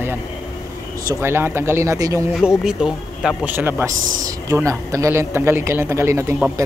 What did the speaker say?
Ayan. So kailangan tanggalin natin yung loob dito, tapos sa labas, yun na. Kailangan tanggalin natin yung bumper.